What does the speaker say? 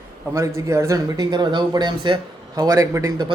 અમારી એક જગ્યાએ અર્જન્ટ મિટિંગ કરવા જવું પડે એમ છે. સવારે એક મિટિંગ તો.